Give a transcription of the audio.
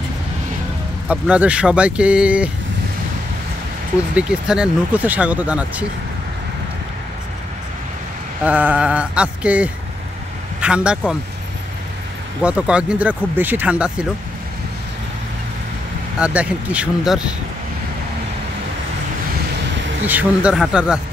আপনাদের সবাইকে উজবেকিস্তানের নুকুসে স্বাগত জানাচ্ছি। আজকে ঠান্ডা কম, গত কয়েকদিন ধরে খুব বেশি ঠান্ডা ছিল। আর দেখেন কি সুন্দর, কি সুন্দর হাঁটার রাস্তা।